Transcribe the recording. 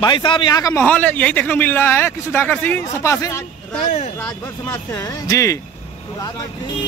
भाई साहब, यहाँ का माहौल यही देखने को मिल रहा है कि सुधाकर सिंह सपा से राजभर समाज से हैं जी। सुधाकर सिंह।